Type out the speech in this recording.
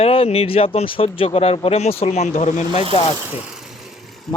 নির্যাতন সহ্য করার পরে মুসলমান ধর্মের মধ্যে আসছে।